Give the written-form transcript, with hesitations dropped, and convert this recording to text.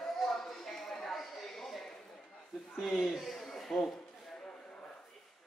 14-6.